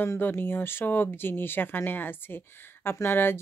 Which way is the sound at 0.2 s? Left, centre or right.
Left.